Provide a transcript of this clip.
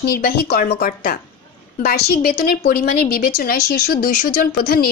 নির্বাহী কর্মকর্তা। বার্ষিক বেতনের পরিমাণের বিবেচনায় শীর্ষ 200 জন প্রধান।